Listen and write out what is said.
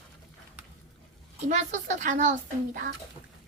이만 소스 다 넣었습니다.